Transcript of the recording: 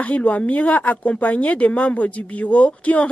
Marie Lwamira, accompagné des membres du bureau qui ont